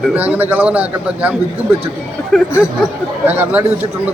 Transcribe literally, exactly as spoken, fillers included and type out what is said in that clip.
എന്നെ അങ്ങനെ കളവനാക്കട്ടെ, ഞാൻ വിഗും വെച്ചിട്ടില്ല, ഞാൻ കണ്ണാടി വെച്ചിട്ടുണ്ട്.